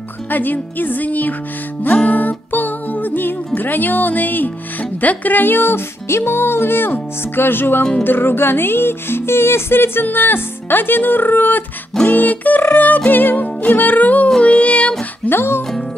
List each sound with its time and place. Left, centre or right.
0.3 s music: left
15.2 s music: left